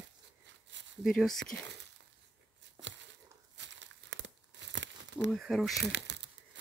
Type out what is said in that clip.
Березки. Ой, хорошие.